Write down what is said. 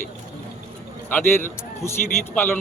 তাদের খুশির ঈদ পালন।